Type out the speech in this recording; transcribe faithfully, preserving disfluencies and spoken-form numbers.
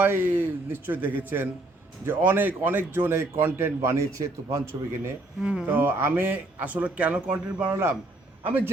সবাই নিশ্চয়ই দেখেছেন যে অনেক অনেকজন এই কন্টেন্ট বানিয়েছে তুফান ছবিকে নিয়ে। তো আমি আসলে কেন কন্টেন্ট বানালাম, আমি।